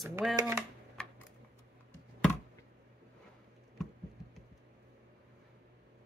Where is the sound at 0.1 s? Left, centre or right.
Centre.